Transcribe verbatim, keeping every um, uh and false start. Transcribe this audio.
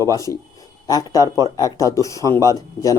বাসী। একটার পর একটা দুঃসংবাদ যেন।